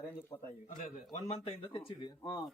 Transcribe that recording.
రేంజ్కి పోతాయి ఇవి. అదే 1 మంత్ అయిందా తెచ్చిది?